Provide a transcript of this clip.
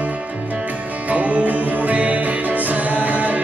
Golden.